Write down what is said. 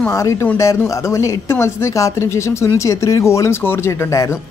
മാറിയിട്ടുണ്ടായിരുന്നു. അതുപോലെ 8 മത്സരത്തിൽ കാത്തിനു ശേഷം സുനിൽ ഛേത്രി ഒരു ഗോളും സ്കോർ ചെയ്തിട്ടുണ്ടായിരുന്നു.